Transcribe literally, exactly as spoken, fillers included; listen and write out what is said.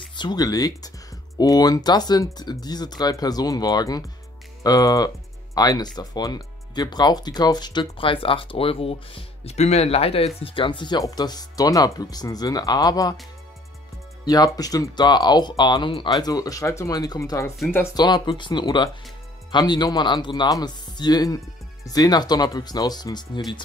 Zugelegt. Und das sind diese drei Personenwagen. Äh, eines davon. Gebraucht gekauft, Stückpreis acht Euro. Ich bin mir leider jetzt nicht ganz sicher, ob das Donnerbüchsen sind, aber ihr habt bestimmt da auch Ahnung. Also schreibt doch mal in die Kommentare, sind das Donnerbüchsen oder haben die nochmal einen anderen Namen? Es sehen, sehen nach Donnerbüchsen aus, zumindest hier die